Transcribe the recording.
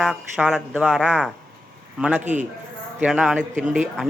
కటాక్షాల ద్వారా మనకి తినడానికి తిండి.